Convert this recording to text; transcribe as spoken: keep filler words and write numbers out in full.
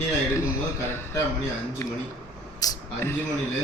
நான் எடுக்கும்போது கரெக்டாக மணி அஞ்சு மணி. அஞ்சு மணிலேருந்து.